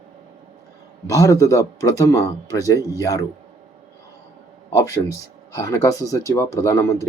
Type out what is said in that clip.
ಭಾರತದ ಪ್ರಥಮ ಪ್ರಜೆ ಯಾರು? ಆಪ್ಷನ್ಸ್: ಹಣಕಾಸು ಸಚಿವ, ಪ್ರಧಾನಮಂತ್ರಿ.